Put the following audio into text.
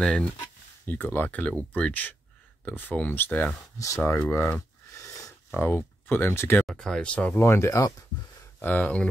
Then you've got like a little bridge that forms there. So I'll put them together. Okay, so I've lined it up. I'm going to